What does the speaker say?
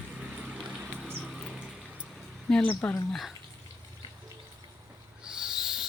மேலே பாருங்கள்.